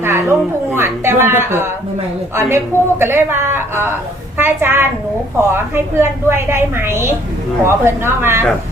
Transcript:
ค่ะลงทุกงวดแต่ว่า ใหม่ๆเลย แม่ครู่ก็เลยว่าพระอาจารย์หนูขอให้เพื่อนด้วยได้ไหม ขอเพิ่นเนาะมา ครับ